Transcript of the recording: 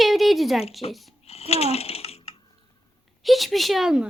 Çevreyi düzelteceğiz. Tamam. Hiçbir şey alma.